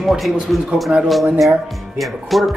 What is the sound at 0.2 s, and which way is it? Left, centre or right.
Speech, centre.